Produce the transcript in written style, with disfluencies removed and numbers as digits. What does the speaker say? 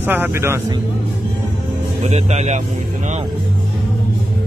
Só rapidão assim. Vou detalhar muito não.